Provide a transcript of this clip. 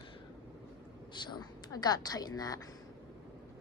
So I got to tighten that.